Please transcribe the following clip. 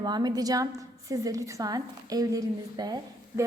Devam edeceğim. Siz de lütfen evlerinizde ve